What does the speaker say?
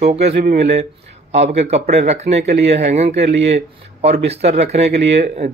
Showcase भी मिले, आपके कपड़े रखने के लिए, हैंगिंग के लिए और बिस्तर रखने के लिए।